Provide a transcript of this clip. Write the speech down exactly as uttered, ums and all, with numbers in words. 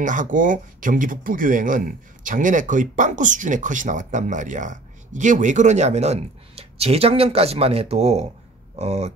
하고 경기 북부교행은 작년에 거의 빵꾸 수준의 컷이 나왔단 말이야. 이게 왜 그러냐면은 재작년까지만 해도 어,